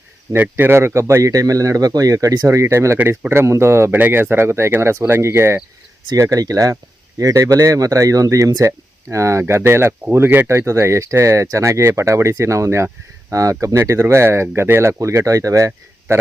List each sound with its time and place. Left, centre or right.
0.5 s speech: right